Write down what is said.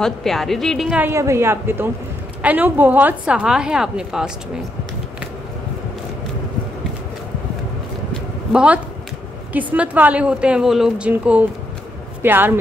बहुत प्यारी reading I है भैया आपकी तो। I know बहुत सहा है आपने पास्ट में, बहुत किस्मत वाले होते हैं वो लोग जिनको प्यार।